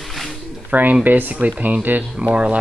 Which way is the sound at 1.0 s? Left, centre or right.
Right.